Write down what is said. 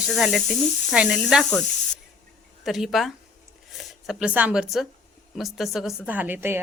झाले ते मी फायनली दाखवते. तर ही पा, आपलं सांबरचं मस्त असं कसं झाले तयार.